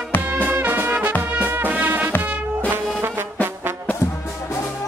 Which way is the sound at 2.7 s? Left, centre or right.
Right.